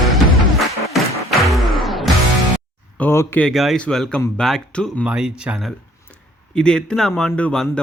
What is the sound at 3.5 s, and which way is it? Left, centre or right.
Speech, centre.